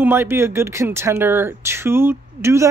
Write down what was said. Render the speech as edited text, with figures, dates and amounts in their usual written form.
Might be a good contender to do that.